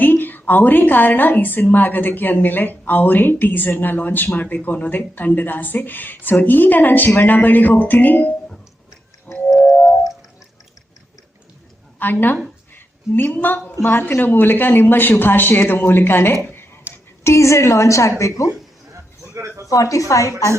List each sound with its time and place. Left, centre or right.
0.0 s a woman's voice: left
9.3 s music: centre
11.9 s a woman's voice: left
16.9 s a sound: right
17.2 s a woman's voice: left
19.3 s a sound: right
19.7 s a woman's voice: left